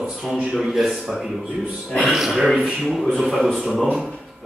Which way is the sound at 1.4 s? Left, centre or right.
Centre.